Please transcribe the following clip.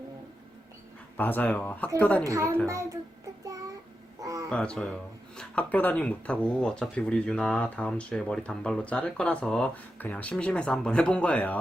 맞아요. 학교 다니고 못해요. 단발도 뜨자. 맞아요. 학교 다니고 못하고 어차피 우리 유나 다음 주에 머리 단발로 자를 거라서 그냥 심심해서 한번 해본 거예요.